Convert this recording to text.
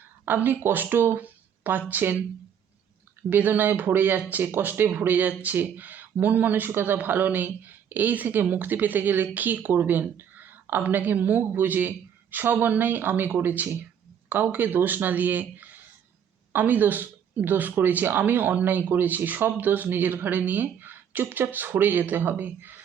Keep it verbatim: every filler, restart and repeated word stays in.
আপনি কষ্ট পাচ্ছেন, বেদনায় ভরে যাচ্ছে, কষ্টে ভরে যাচ্ছে, মন মানসিকতা ভালো নেই, এই থেকে মুক্তি পেতে গেলে কী করবেন? আপনাকে মুখ বুজে সব অন্যায় আমি করেছি, কাউকে দোষ না দিয়ে আমি দোষ দোষ করেছি, আমি অন্যায় করেছি, সব দোষ নিজের ঘাড়ে নিয়ে চুপচাপ সরে যেতে হবে।